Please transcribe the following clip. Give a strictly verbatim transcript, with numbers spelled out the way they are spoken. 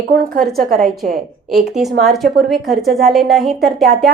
एकूण खर्च करायचे आहे. एकतीस मार्चपूर्वी खर्च झाले नाही तर त्या त्या.